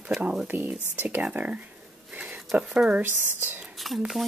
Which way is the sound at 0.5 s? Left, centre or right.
Right.